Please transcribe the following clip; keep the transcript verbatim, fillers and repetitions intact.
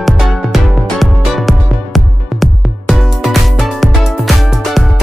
(no speech)